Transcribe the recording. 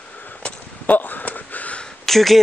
あ、休憩。